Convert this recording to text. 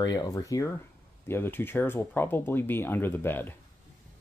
Area over here. The other two chairs will probably be under the bed.